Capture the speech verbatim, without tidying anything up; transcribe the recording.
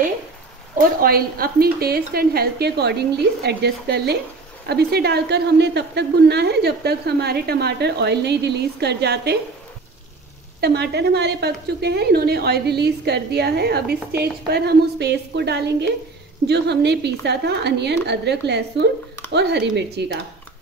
और ऑयल अपनी test and health के अकॉर्डिंगली एडजस्ट कर लें। अब इसे डालकर हमने तब तक भुनना है जब तक हमारे टमाटर ऑयल नहीं रिलीज कर जाते। टमाटर हमारे पक चुके हैं, इन्होंने ऑयल रिलीज कर दिया है। अब इस स्टेज पर हम उस पेस्ट को डालेंगे जो हमने पीसा था, अनियन, अदरक, लहसुन और हरी मिर्ची का।